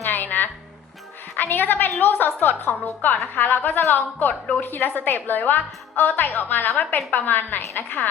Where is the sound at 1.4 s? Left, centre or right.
Left.